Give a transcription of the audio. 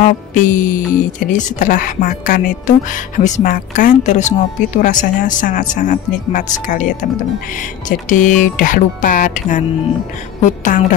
Ngopi. Jadi setelah makan itu, habis makan terus ngopi itu rasanya sangat-sangat nikmat sekali ya teman-teman. Jadi udah lupa dengan hutang, udah.